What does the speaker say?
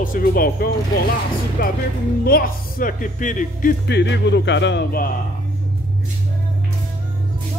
Você viu o balcão, golaço pra dentro. Nossa, que perigo do caramba!